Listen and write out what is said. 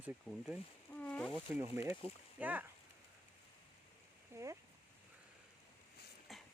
Sekunden. Da sind noch mehr, guck. Ja. Okay.